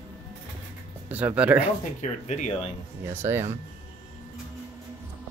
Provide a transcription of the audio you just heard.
Is that better? I don't think you're videoing. Yes, I am.